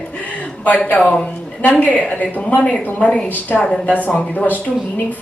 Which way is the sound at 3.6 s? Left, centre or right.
Centre.